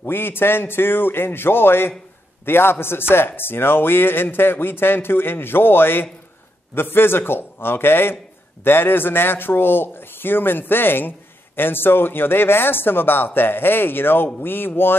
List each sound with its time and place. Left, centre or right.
0.0 s a man's voice: left